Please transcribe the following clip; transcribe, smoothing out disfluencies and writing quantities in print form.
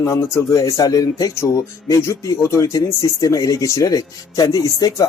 Anlatıldığı eserlerin pek çoğu mevcut bir otoritenin sistemi ele geçirerek kendi istek ve